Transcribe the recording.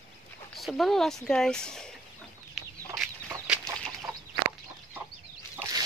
11 guys.